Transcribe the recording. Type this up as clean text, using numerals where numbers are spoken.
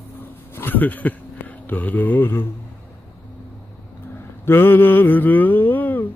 Da, da, da. Da, da, da, da.